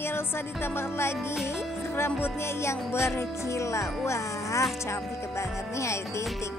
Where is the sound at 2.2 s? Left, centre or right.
Left.